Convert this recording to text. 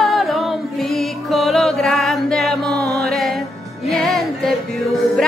Un piccolo grande amore, niente più.